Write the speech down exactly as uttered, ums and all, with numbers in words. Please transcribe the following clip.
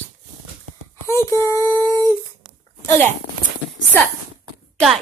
Hey guys. Okay, so, guys.